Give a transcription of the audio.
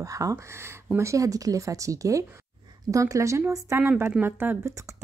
روحها وماشي هذيك اللي fatiguée. Donc la génoise تاعنا من بعد ما طابت.